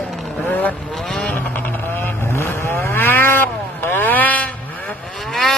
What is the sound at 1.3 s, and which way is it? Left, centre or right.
Vehicle, left.